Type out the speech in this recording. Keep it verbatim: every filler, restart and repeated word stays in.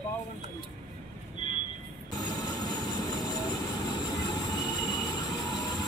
(no speech)